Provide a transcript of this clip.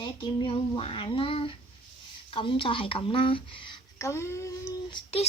點樣玩啦。咁就係咁啦。咁啲。